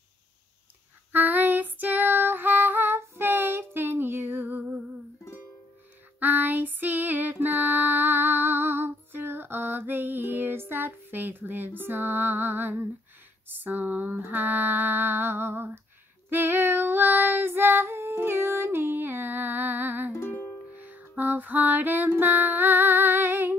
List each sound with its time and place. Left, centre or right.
1.1 s female singing: right
6.1 s female singing: right
20.8 s music: right